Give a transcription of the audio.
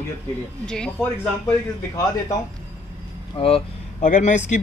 के लिए। जी। अब फॉर एग्जांपल एक दिखा देता हूँ, अगर मैं इसकी।